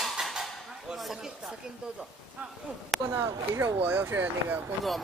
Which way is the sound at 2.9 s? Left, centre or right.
Centre.